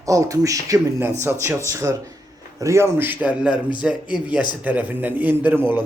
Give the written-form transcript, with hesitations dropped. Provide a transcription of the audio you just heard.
62 mindən satışa çıxır. Real müştərilərimizə ev yiyəsi tərəfindən endirim olacaq.